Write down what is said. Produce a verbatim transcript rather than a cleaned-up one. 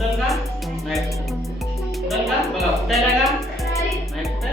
फुटल का? नाही फुटल. फुटल का? बघा, फुटायला का? नाही फुटायला.